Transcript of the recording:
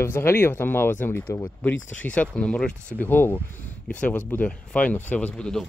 Взагалі там мало землі, то от беріть 160-ку, не морочте собі голову, і все у вас буде файно, все у вас буде добре.